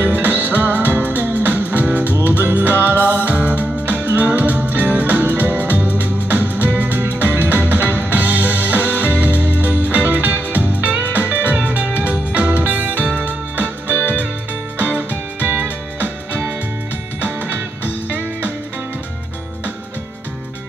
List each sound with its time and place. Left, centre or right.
0.0 s music: right